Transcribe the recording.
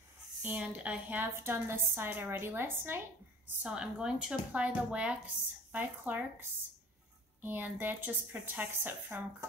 And I have done this side already last night. So I'm going to apply the wax by Clark's, and that just protects it from